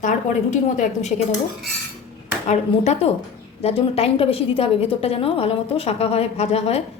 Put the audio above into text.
তারপরে রুটির মতো একদম সেঁকে নেবো। আর মোটা তো, যার জন্য টাইমটা বেশি দিতে হবে, ভেতরটা যেন ভালো মতো শাঁকা হয়, ভাজা হয়।